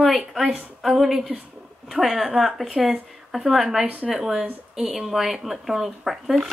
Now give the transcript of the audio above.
Like, I wanted to title it that because I feel like most of it was eating my McDonald's breakfast.